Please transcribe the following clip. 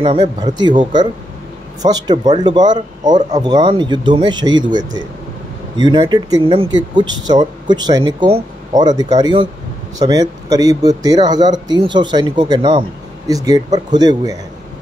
में भर्ती होकर first world war और अफगान युद्धों में शहीद हुए थे। यूनाइटेड किंगडम के कुछ सैनिकों और अधिकारियों समेत करीब 13,300 सैनिकों के नाम इस गेट पर खुदे हुए हैं।